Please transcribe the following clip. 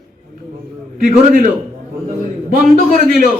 কি করে দিল? বন্ধ করে দিল।